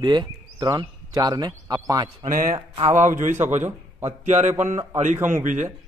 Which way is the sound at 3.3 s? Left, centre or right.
Right.